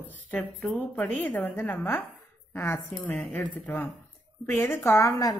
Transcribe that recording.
Step 2 படி இதை வந்து நம்ம அசியூம் எடுத்துட்டோம். இப்போ எது காமனாக?